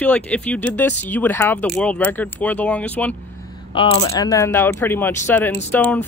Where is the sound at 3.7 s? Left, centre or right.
Left.